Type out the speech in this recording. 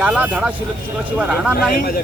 याला धडा शिकल्याशिवाय राहणार नाही.